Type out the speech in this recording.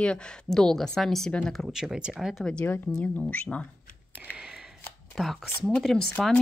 долго, сами себя накручиваете, а этого делать не нужно. Так, смотрим с вами.